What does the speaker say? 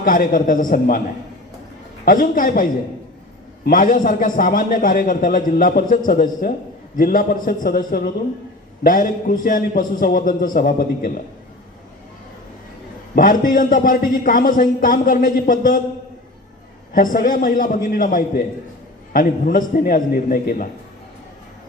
कार्यकर्त्याचा सन्मान आहे. अजून काय पाहिजे? माझ्यासारख्या सामान्य कार्यकर्त्याला जिल्हा परिषद सदस्य, जिल्हा परिषद सदस्यामधून डायरेक्ट कृषी आणि पशुसंवर्धनचा सभापती केलं. भारतीय जनता पार्टीची काम करण्याची पद्धत ह्या सगळ्या महिला भगिनींना माहिती आहे आणि म्हणूनच त्यांनी आज निर्णय केला.